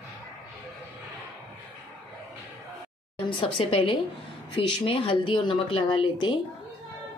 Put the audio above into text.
हम सबसे पहले फ़िश में हल्दी और नमक लगा लेते हैं।